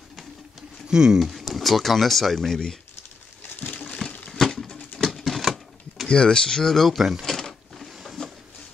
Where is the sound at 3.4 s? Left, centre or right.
Left.